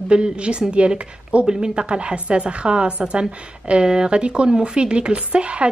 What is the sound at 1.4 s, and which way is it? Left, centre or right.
A woman's voice, centre.